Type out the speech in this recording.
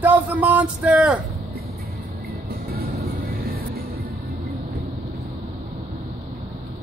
Of the monster!